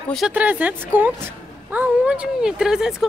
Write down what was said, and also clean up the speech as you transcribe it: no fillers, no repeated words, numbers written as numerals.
Custa 300 conto. Aonde, menino? 300 conto.